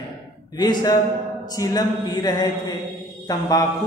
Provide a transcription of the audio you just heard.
वे सब चीलम पी रहे थे, तंबाकू।